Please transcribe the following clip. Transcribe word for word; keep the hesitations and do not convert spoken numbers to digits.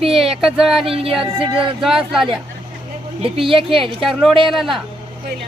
एकच जळ आली, दुसरी जळाच आल्या. डीपी एक आहे, त्याच्यावर लोड यायला.